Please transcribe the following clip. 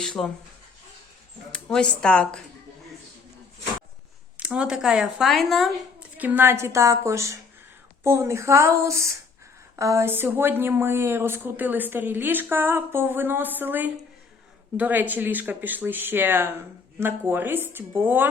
Вийшло. Ось так. Ось така я файна. В кімнаті також повний хаос. Сьогодні ми розкрутили старі ліжка, повиносили. До речі, ліжка пішли ще на користь, бо